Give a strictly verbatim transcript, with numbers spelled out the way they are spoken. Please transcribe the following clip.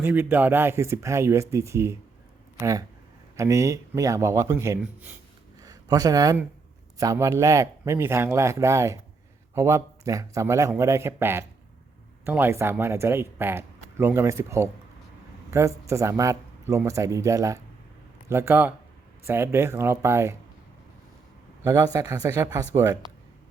ที่ withdraw ได้คือ สิบห้า USDT อ่ะ อันนี้ไม่อยากบอกว่าเพิ่งเห็น เพราะฉะนั้น สาม วันแรกไม่มีทางแลกได้ เพราะว่าเนี่ยสามวันแรกผมก็ได้แค่ แปด ต้องรออีก สาม วันอาจจะได้อีก แปด รวมกันเป็น สิบหก ก็จะสามารถลงมาใส่นี้ได้ละ แล้วก็ใส่ address ของเราไป แล้วก็ใส่ transaction password.